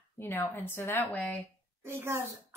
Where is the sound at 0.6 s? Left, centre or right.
Left.